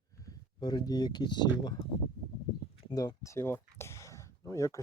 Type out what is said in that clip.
Вроді як і ціла. Да, ціла. Ну, якось.